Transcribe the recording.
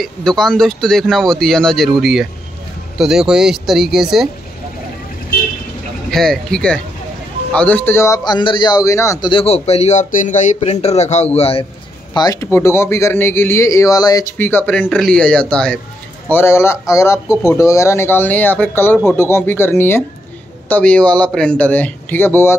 दुकान दोस्तों देखना बहुत ही ज़्यादा ज़रूरी है। तो देखो ये इस तरीके से है, ठीक है। अब दोस्तों जब आप अंदर जाओगे ना तो देखो पहली बार तो इनका ये प्रिंटर रखा हुआ है। फास्ट फोटोकॉपी करने के लिए ये वाला HP का प्रिंटर लिया जाता है। और अगला अगर आपको फ़ोटो वगैरह निकालनी है या फिर कलर फोटोकॉपी करनी है तब ये वाला प्रिंटर है, ठीक है। वो।